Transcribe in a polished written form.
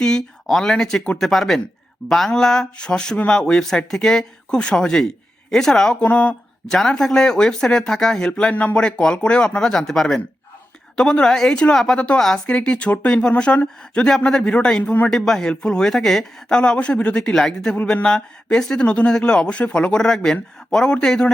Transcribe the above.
অনলাইনে চেক করতে পারবেন বাংলা শস্য বিমা ওয়েবসাইট থেকে খুব সহজেই। এছাড়াও কোনো জানার থাকলে ওয়েবসাইটে থাকা হেল্পলাইন নম্বরে কল করেও আপনারা জানতে পারবেন। তো বন্ধুরা, এই ছিল আপাতত আজকের একটি ছোট্ট ইনফরমেশন। যদি আপনাদের ভিডিওটা ইনফরমেটিভ বা হেল্পফুল হয়ে থাকে, তাহলে অবশ্যই ভিডিওতে একটি লাইক দিতে ভুলবেন না। পেজটিতে নতুন হয়ে থাকলে অবশ্যই ফলো করে রাখবেন। পরবর্তী এই ধরনের।